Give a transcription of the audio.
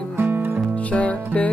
Kärlek.